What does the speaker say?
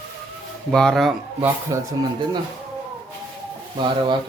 12 बाखलाचं म्हणते ना, 12 बाख.